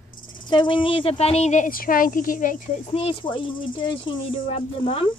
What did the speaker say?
So when there's a bunny that is trying to get back to its nest, what you need to do is you need to rub the mum.